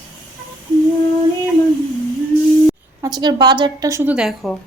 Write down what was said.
আজকের বাজারটা শুধু দেখো।